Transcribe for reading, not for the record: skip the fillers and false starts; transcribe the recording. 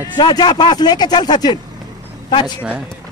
जा जा पास लेके चल सचिन। मैच में।